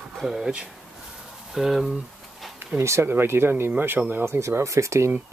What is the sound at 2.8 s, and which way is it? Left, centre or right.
Speech, right.